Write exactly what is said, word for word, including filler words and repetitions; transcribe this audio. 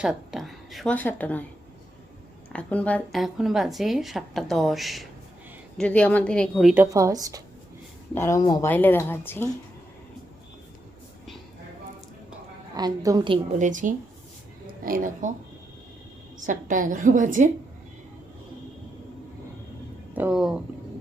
সাতটা, সোয়া সাতটা নয়, এখন বা এখন বাজে সাতটা দশ। যদি আমাদের এই ঘড়িটা ফার্স্ট, দাঁড়াও মোবাইলে দেখাচ্ছি, একদম ঠিক বলেছি। এই দেখো সাতটা এগারো বাজে। তো।